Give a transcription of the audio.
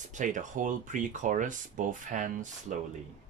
Play the whole pre-chorus, both hands slowly.